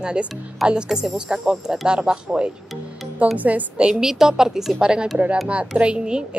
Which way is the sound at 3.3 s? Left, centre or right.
Right.